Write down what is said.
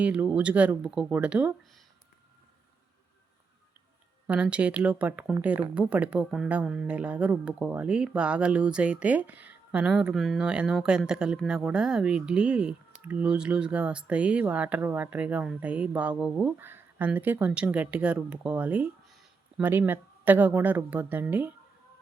లూజుగా రుబ్బుకోకూడదు. మనం చేతిలో పట్టుకుంటే రుబ్బు పడిపోకుండా ఉండేలాగా రుబ్బుకోవాలి. బాగా లూజ్ అయితే మనం నూక ఎంత కలిపినా కూడా అవి ఇడ్లీ లూజ్ లూజ్గా వస్తాయి, వాటర్ వాటరీగా ఉంటాయి, బాగోవు. అందుకే కొంచెం గట్టిగా రుబ్బుకోవాలి. మరీ మెత్తగా కూడా రుబ్బొద్దండి.